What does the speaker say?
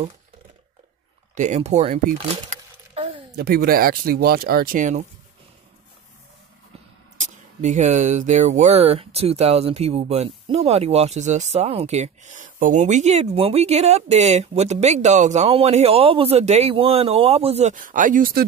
The important people, the people that actually watch our channel. Because there were 2,000 people, but nobody watches us, so I don't care. But when we get up there with the big dogs, I don't want to hear, oh, I was a day one, or I used to.